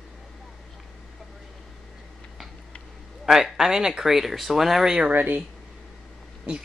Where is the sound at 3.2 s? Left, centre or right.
Centre.